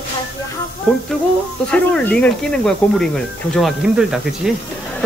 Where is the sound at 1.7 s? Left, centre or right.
Centre.